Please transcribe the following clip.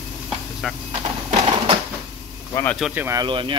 Xuất sắc. Các bác nào chốt chiếc này alo em nhé.